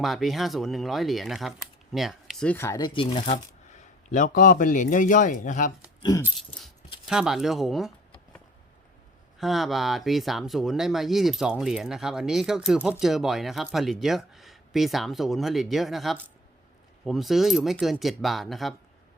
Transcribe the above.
บาทปี 50 100 เหรียญนะครับ เนี่ยซื้อขายได้จริงนะครับ แล้วก็เป็นเหรียญย่อยๆนะครับ 5 บาทเรือหงส์5 บาทปี 30 ได้มา 22 เหรียญนะครับ อันนี้ก็คือพบเจอบ่อยนะครับ ผลิตเยอะปี 30 ผลิตเยอะนะครับ ผมซื้ออยู่ไม่เกิน 7 บาทนะครับ